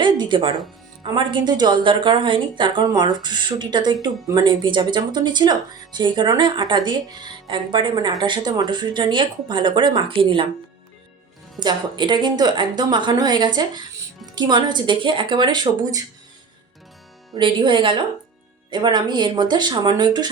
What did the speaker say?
দিতে পারো। আমার কিন্তু জল দরকার হয়নি, তার কারণ মটরশুঁটিটা তো একটু মানে ভেজা ভেজা মতনই ছিল, সেই কারণে আটা দিয়ে একবারে মানে আটার সাথে মটরশুঁটিটা নিয়ে খুব ভালো করে মাখিয়ে নিলাম। দেখো এটা কিন্তু একদম মাখানো হয়ে গেছে। কি মনে হচ্ছে দেখে? একেবারে সবুজ রেডি হয়ে গেল। এবার আমি এর মধ্যে সামান্য একটু